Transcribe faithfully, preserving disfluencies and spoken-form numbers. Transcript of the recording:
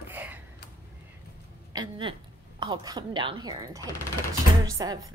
And then I'll come down here and take pictures of